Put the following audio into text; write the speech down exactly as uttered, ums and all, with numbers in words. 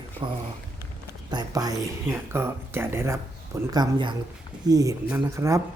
พอ ตายไปเนี่ยก็จะได้รับผลกรรมอย่างที่เห็นนั่นนะครับ